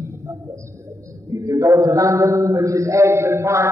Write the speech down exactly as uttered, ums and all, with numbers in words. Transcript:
If you go to London, which is edged with park.